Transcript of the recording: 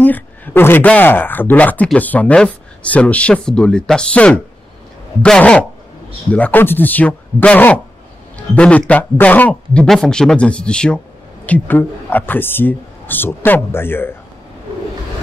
Au regard de l'article 69, c'est le chef de l'État seul, garant de la Constitution, garant de l'État, garant du bon fonctionnement des institutions, qui peut apprécier ce temps d'ailleurs.